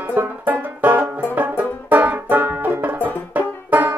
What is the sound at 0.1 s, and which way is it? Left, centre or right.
Banjo, right.